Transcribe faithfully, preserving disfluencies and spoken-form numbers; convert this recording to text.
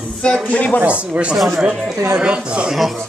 We need one more. Where's Conrad at?